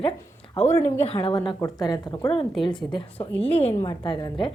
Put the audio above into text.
ಅವರು ನಿಮಗೆ ಹಣವನ್ನು ಕೊಡ್ತಾರೆ ಅಂತಲೂ ಕೂಡ ನಾನು ತಿಳಿಸಿದ್ದೆ. ಸೊ ಇಲ್ಲಿ ಏನು ಮಾಡ್ತಾ ಇದ್ದಾರೆ ಅಂದರೆ,